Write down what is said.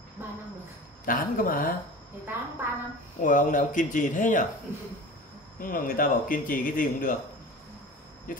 3 năm rồi. Tán cơ mà. Thì tán 3 năm. Ôi ông này ông kiên trì thế nhở? Nhưng mà người ta bảo kiên trì cái gì cũng được. Chứ.